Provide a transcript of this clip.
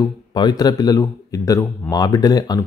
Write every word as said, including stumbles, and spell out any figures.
పవిత్ర పిల్లలు ఇద్దరు మా బిడ్డలే అను.